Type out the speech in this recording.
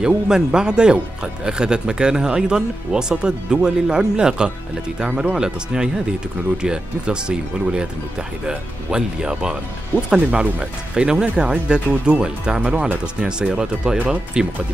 يوما بعد يوم قد أخذت مكانها أيضا وسط الدول العملاقة التي تعمل على تصنيع هذه التكنولوجيا مثل الصين والولايات المتحدة واليابان. وفقا للمعلومات فإن هناك عدة دول تعمل على تصنيع السيارات الطائرة، في مقدمة.